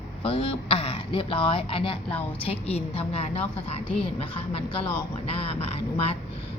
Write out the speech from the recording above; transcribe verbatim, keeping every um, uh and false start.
ปึ๊บอ่า เรียบร้อย อันเนี้ยเราเช็คอินทำงานนอกสถานที่เห็นไหมคะ มันก็รอหัวหน้ามาอนุมัติ